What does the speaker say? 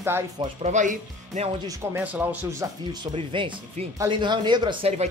E foge pro Havaí, né, onde eles começam lá os seus desafios de sobrevivência, enfim. Além do Raio Negro, a série vai